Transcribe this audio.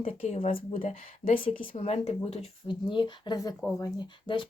Такий у вас буде. Десь якісь моменти будуть в дні ризиковані, десь.